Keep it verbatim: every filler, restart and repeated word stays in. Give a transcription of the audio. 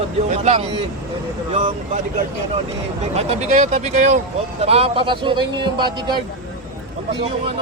Yung Wait lang. Yung bodyguard niya no, ni Vic. Ay, tabi kayo, tabi kayo. Pa papasukin niyo yung bodyguard. Hindi yung ano.